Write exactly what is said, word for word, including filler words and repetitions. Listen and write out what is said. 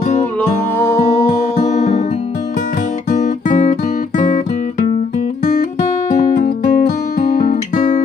Long.